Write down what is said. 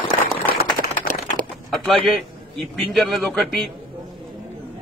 అట్లాగే ఈ పింజర్లది ఒకటి.